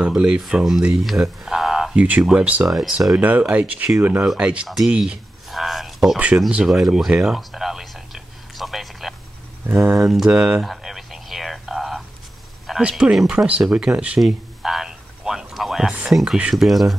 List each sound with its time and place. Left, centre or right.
0.0 s speech: centre
2.0 s speech: centre
4.6 s mantra: centre
4.9 s a sound: centre
6.1 s speech: centre
6.6 s a sound: centre
9.9 s mantra: centre
10.7 s a sound: centre
12.8 s speech: centre
16.1 s mantra: centre